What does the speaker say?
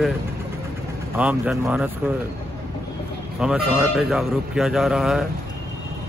आम जनमानस को समय समय पे जागरूक किया जा रहा है।